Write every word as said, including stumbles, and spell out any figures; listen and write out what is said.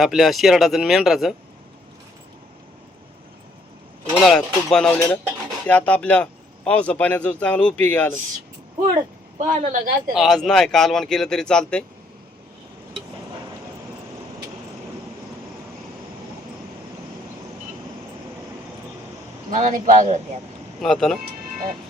आपल्या शेरडाचं आणि मेंढराचं उन्हाळ्यात तूप बनवलेलं ते आता आपल्या पावसा पाण्याचं चांगलं उपयोगी आलं. फूड पानाला घालते. आज नाही कालवण केलं तरी चालतंय. मला नाही पागळत ते आता. आता ना.